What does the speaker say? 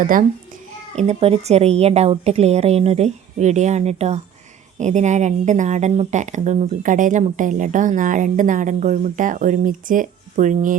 സ്വാഗതം. ഇന്നിപ്പോൾ ഒരു ചെറിയ ഡൗട്ട് ക്ലിയർ ചെയ്യുന്നൊരു വീഡിയോ ആണ് കേട്ടോ. ഇതിനാ രണ്ട് നാടൻ മുട്ട, കടയിലെ മുട്ടയല്ല കേട്ടോ, രണ്ട് നാടൻ കോഴിമുട്ട ഒരുമിച്ച് പുഴുങ്ങി.